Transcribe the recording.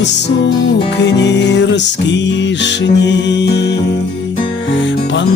Сукні розкішні.